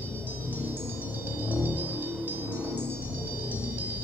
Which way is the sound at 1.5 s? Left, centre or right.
Right.